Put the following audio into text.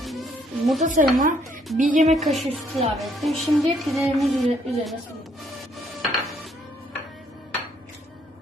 Yumurta sarıma bir yemek kaşığı süt ilave ettim. Şimdi pidelerimizi üzerine sürüyorum.